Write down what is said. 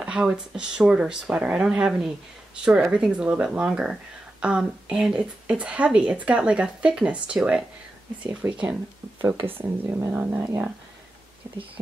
How it's a shorter sweater. I don't have any short, everything's a little bit longer. And it's heavy. It's got like a thickness to it. Let me see if we can focus and zoom in on that. Yeah, I think you